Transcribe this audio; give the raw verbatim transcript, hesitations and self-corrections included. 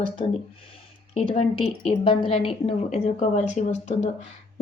వస్తుంది. ఎటువంటి ఇబ్బందులని నువ్వు ఎదుర్కోవాల్సి వస్తుందో.